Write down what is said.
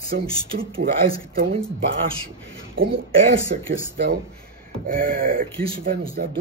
São estruturais que estão embaixo, como essa questão, que isso vai nos dar.